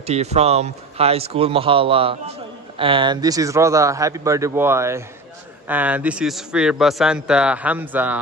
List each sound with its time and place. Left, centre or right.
0.0 s speech: centre